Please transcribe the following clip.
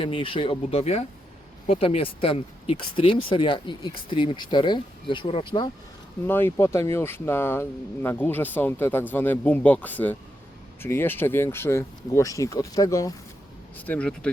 Ciemniejszej obudowie. Potem jest ten Xtreme, seria Xtreme 4 zeszłoroczna. No i potem już na górze są te tak zwane boomboxy, czyli jeszcze większy głośnik od tego, z tym, że tutaj